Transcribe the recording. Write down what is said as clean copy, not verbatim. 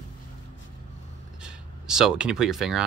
So can you put your finger on?